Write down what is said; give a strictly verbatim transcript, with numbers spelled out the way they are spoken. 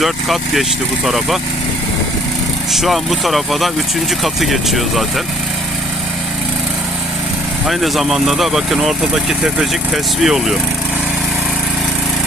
Dört kat geçti bu tarafa. Şu an bu tarafa da üçüncü katı geçiyor zaten. Aynı zamanda da bakın ortadaki tepecik tesviye oluyor.